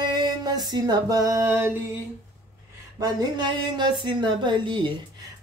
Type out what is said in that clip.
Nga si na bali baninga ye, nga si na bali.